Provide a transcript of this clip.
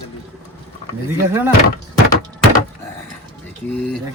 মেদি কাঁকড়া না? দেখি।